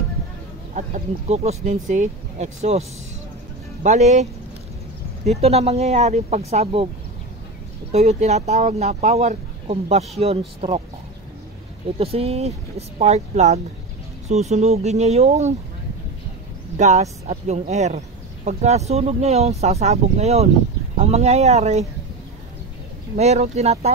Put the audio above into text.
At magko-close din si exhaust. Bale, dito na mangyayari yung pagsabog. Ito yung tinatawag na power combustion stroke. Ito si spark plug, susunugin niya yung gas at yung air. Pagkasunog niya yon, sasabog ngayon. Ang mangyayari, mayroong tinatawag